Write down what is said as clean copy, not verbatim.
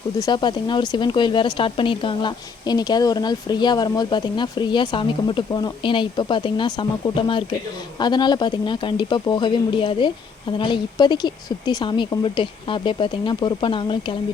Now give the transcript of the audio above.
புதுசாக பார்த்தீங்கன்னா ஒரு சிவன் கோயில் வேறு ஸ்டார்ட் பண்ணியிருக்காங்களாம். என்றைக்காவது ஒரு நாள் ஃப்ரீயாக வரும்போது பார்த்தீங்கன்னா ஃப்ரீயாக சாமி கும்பிட்டு போகணும். ஏன்னா இப்போ பார்த்தீங்கன்னா செம கூட்டமாக இருக்குது. அதனால் பார்த்தீங்கன்னா கண்டிப்பாக போகவே முடியாது. அதனால் இப்போதைக்கு சுற்றி சாமி கும்பிட்டு அப்படியே பார்த்தீங்கன்னா பொறுப்பாக நாங்களும் கிளம்பி.